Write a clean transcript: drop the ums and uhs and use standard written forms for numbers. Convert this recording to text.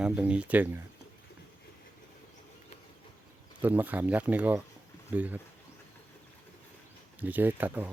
น้ำตรงนี้เจ๋งอะ ต้นมะขามยักษ์นี่ก็ดูครับ เดี๋ยวจะได้ตัดออก